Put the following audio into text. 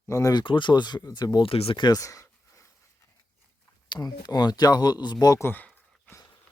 Воно не відкручувалось, цей болтик закис. О, тягу збоку.